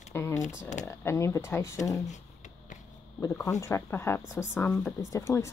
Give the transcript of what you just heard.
And an invitation with a contract perhaps for some, but there's definitely